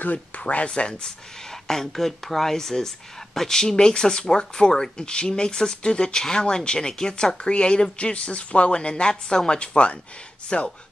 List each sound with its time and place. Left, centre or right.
0.0 s speech: left